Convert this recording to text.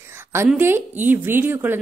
ಅಂದೇ ಈ ವಿಡಿಯೋಗಳನ್ನು.